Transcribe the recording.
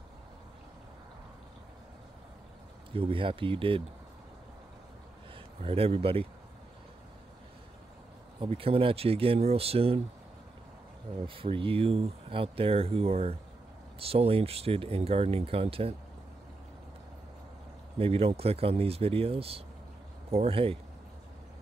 You'll be happy you did. All right, everybody. I'll be coming at you again real soon. For you out there who are solely interested in gardening content, maybe don't click on these videos, or hey,